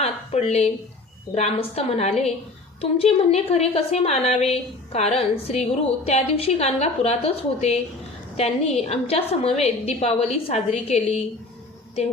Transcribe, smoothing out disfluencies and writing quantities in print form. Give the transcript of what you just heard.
पडले. ग्रामस्थ म्हणाले, तुमचे म्हणणे खरे कसे मानावे? कारण श्रीगुरु त्या दिवशी गाणगापुरातच होते. त्यांनी आमच्या समवेत दीपावली साजरी केली.